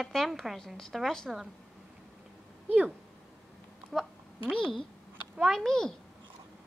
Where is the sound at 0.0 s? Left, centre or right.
Centre.